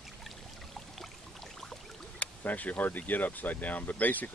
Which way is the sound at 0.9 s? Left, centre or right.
Centre.